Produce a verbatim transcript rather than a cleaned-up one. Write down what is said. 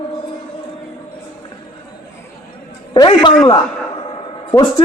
এই বাংলা, পশ্চিম।